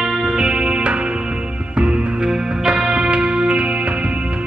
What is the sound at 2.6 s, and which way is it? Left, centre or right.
Music, right.